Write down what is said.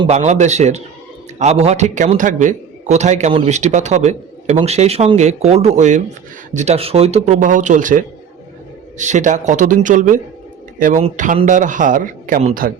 বাংলাদেশের আবহাওয়া ঠিক কেমন থাকবে, কোথায় কেমন বৃষ্টিপাত হবে এবং সেই সঙ্গে কোল্ড ওয়েভ যেটা শৈত্যপ্রবাহ চলছে সেটা কতদিন চলবে এবং ঠান্ডার হার কেমন থাকবে।